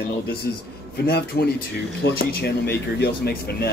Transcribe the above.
This is FNAF 22, Plushie Channel Maker. He also makes FNAF.